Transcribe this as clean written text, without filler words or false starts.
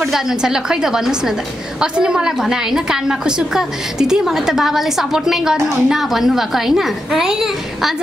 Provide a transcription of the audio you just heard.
गर्नुहुन्छ ल खै त भन्नुहोस् न त। अस्ति नै मलाई भना होइन कानमा खुसुक्क, दिदी मलाई त बाबाले सपोर्ट नै गर्नुहुन्न भन्नुभएको होइन? होइन।